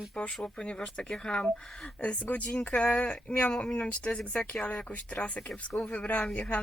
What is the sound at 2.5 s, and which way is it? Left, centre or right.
Speech, left.